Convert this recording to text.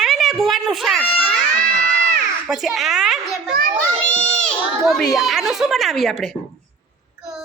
આવે ને ગુવારનું શાક. પછી આ કોબી. આનું શું બનાવીએ આપણે?